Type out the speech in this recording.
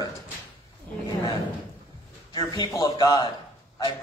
Amen. Dear people of God, I